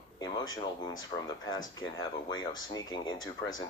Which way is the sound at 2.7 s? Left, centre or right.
Centre.